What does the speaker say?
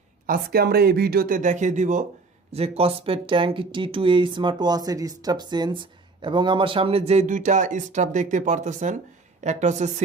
আজকে আমরা এই ভিডিওতে দেখিয়ে দিব যে কসপেট tank T2A smart ওয়াচের strap change এবং আমার সামনে যে দুইটা স্ট্রাপ দেখতে পারতেছেন, একটা হচ্ছে।